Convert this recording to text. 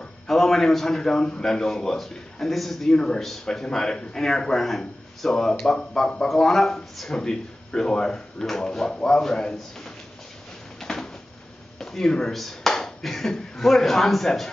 Hello, my name is Hunter Doan. And I'm Dylan Gillespie. And this is The Universe by Tim Heidecker and Eric Wareheim. So buckle on up. It's going to be real wild, real wild. Wild rides. The universe. What a concept.